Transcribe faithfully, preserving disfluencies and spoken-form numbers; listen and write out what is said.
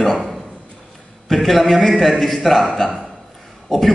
Perché la mia mente è distratta. Ho più